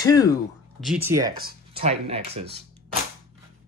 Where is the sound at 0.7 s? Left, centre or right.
Centre.